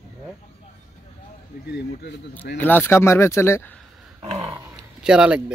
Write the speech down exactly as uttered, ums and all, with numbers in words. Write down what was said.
Glass cup মারবে চলে চেরা লাগবে।